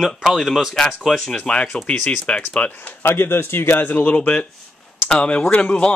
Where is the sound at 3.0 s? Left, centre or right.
Left.